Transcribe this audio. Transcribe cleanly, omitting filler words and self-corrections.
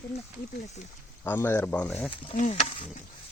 ఈ ప్లేట్లో. అమ్మాయి దగ్గర బాగున్నాయా?